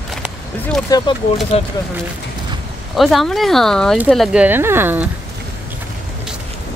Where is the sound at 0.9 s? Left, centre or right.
Centre.